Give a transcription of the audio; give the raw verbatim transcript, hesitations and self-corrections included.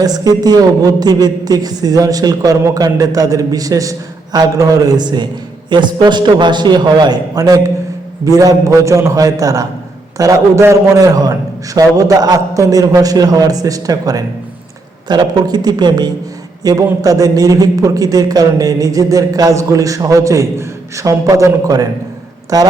সংস্কৃতি ও বুদ্ধিবৃত্তিক সৃজনশীল কর্মকাণ্ডে তাদের বিশেষ আগ্রহ রয়েছে। স্পষ্টভাষী হওয়ায় অনেক বিরাগভাজন হয় তারা। তারা উদার মনের হন, সর্বদা আত্মনির্ভরশীল হওয়ার চেষ্টা করেন। তারা প্রকৃতিপ্রেমী এবং তাদের নির্ভীক প্রকৃতির কারণে নিজেদের কাজগুলি সহজেই সম্পাদন করেন। তারা।